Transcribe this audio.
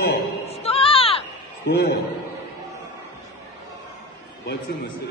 Что? Что? Бойцы на.